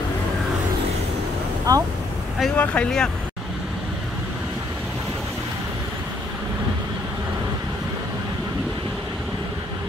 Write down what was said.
เอ้าไอ้ว่าใครเรียก